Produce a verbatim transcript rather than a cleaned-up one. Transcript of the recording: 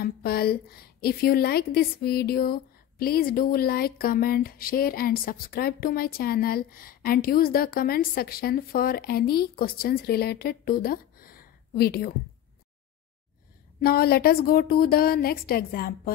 If you like this video, please do like, comment, share and subscribe to my channel, and use the comment section for any questions related to the video. Now let us go to the next example.